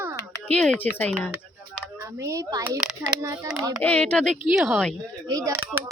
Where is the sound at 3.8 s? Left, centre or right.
Left.